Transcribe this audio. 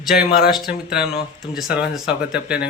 जय महाराष्ट्र मित्रांनो, तुमचे सर्वांचे स्वागत आहे आपल्या.